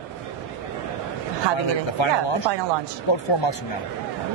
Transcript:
Having it the final launch? The final launch. About 4 months from now.